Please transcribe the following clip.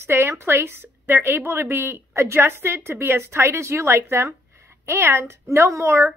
Stay in place. They're able to be adjusted to be as tight as you like them, and no more